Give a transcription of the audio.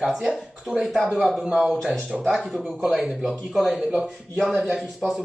Której ta byłaby małą częścią, tak? I tu był kolejny blok i kolejny blok i one w jakiś sposób.